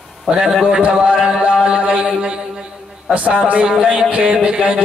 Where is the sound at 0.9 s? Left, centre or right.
Right.